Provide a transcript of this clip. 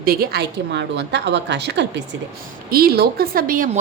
ಹುದ್ದೆಗೆ ಆಯ್ಕೆ ಮಾಡುವಂಥ ಅವಕಾಶ ಕಲ್ಪಿಸಿದೆ. ಈ ಲೋಕಸಭೆಯ.